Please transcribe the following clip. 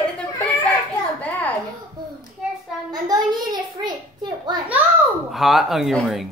And then put it back in the bag. Here's some. I'm going to eat it. 3, 2, 1. No! Hot onion ring.